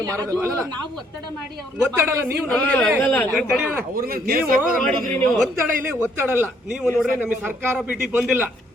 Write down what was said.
ಮಾರೋದಲ್ಲ. ಅಲ್ಲಲ್ಲ. ನಾವು ಒತ್ತಡ ಮಾಡಿ ಅವ್ರನ್ನ ಒತ್ತಡ ಅಲ್ಲ, ನೀವು ನಮಗೆ ಹಂಗಲ್ಲ, ತಡೆಯೋಣ. ನೀವು ಒತ್ತಡ ಇಲ್ಲಿ ಒತ್ತಡ ಅಲ್ಲ. ನೀವು ನೋಡ್ರಿ, ನಮಗೆ ಸರ್ಕಾರ ಬಿಟ್ಟಿಗೆ ಬಂದಿಲ್ಲ.